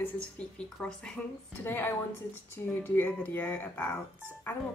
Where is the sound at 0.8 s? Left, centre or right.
Left.